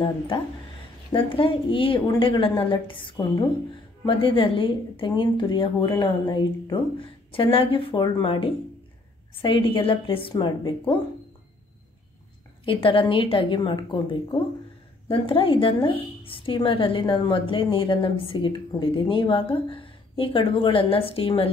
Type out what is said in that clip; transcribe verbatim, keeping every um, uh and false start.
ಅಂತ. ನಂತರ ಈ ಉಂಡೆಗಳನ್ನು ಲಟ್ಟಿಸ್ಕೊಂಡು ಮಧ್ಯದಲ್ಲಿ ತೆಂಗಿನ ತುರಿಯ ಹೂರಣವನ್ನು ಇಟ್ಟು ಚೆನ್ನಾಗಿ ಫೋಲ್ಡ್ ಮಾಡಿ ಸೈಡಿಗೆಲ್ಲ ಪ್ರೆಸ್ ಮಾಡಬೇಕು. ಈ ಥರ ನೀಟಾಗಿ ಮಾಡ್ಕೋಬೇಕು. ನಂತರ ಇದನ್ನು ಸ್ಟೀಮರಲ್ಲಿ ನಾನು ಮೊದಲೇ ನೀರನ್ನು ಬಿಸಿಗಿಟ್ಕೊಂಡಿದ್ದೀನಿ. ಇವಾಗ ಈ ಕಡುಬುಗಳನ್ನು ಸ್ಟೀಮಲ್ಲಿ.